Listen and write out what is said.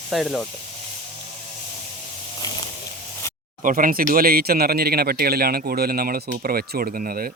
സൈഡിലോട്ട്. അപ്പോൾ ഫ്രണ്ട്സ്, ഇതുപോലെ ഈച്ച നിറഞ്ഞിരിക്കുന്ന പെട്ടികളിലാണ് കൂടുതലും നമ്മൾ സൂപ്പർ വെച്ച് കൊടുക്കുന്നത്.